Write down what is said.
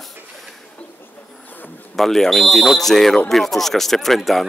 Vallea Aventino 0, Virtus Castelfrentano.